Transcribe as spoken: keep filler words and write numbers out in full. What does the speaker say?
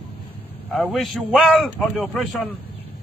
I wish you well on the operation.